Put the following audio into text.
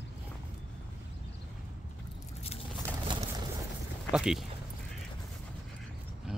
Bucky.